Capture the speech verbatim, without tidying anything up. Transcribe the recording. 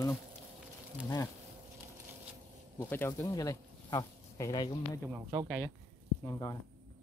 Luôn. Mình thấy nè, buộc cái cho cứng cho đây. Thôi thì đây cũng nói chung là một số cây á, anh em coi nè.